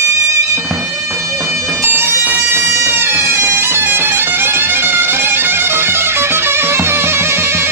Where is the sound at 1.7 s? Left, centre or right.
Right.